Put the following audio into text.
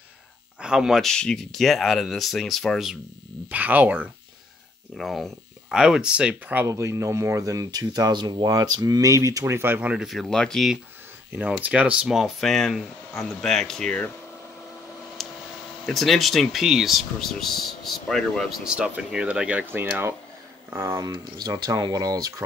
How much you could get out of this thing as far as power. You know, I would say probably no more than 2,000 watts, maybe 2,500 if you're lucky. You know, it's got a small fan on the back here. It's an interesting piece. Of course, there's spider webs and stuff in here that I got to clean out. There's no telling what all is